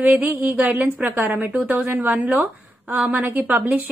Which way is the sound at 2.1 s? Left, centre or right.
Right.